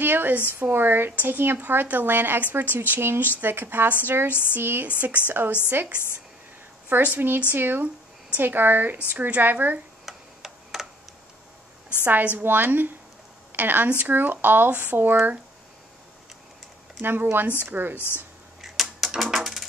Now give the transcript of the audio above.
Video is for taking apart the LANexpert to change the capacitor C606. First we need to take our screwdriver, size 1, and unscrew all four number 1 screws.